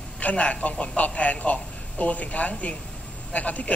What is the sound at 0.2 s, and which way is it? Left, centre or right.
Speech, left.